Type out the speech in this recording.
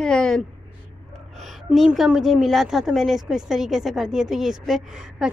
नीम का मुझे मिला था तो मैंने इसको इस तरीके से कर दिया, तो ये इस पर।